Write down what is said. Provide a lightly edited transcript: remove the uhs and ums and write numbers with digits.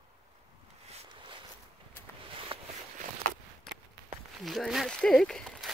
Enjoying that stick.